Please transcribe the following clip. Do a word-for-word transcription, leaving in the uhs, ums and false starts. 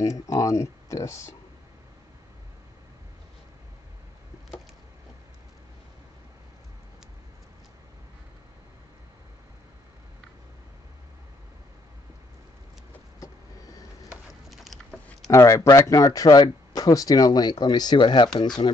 On this. All right, Braknar tried posting a link. Let me see what happens when I